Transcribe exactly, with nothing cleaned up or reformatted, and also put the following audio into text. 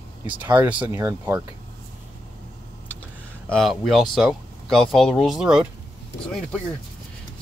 He's tired of sitting here in park. Uh, we also gotta follow the rules of the road. So you need to put your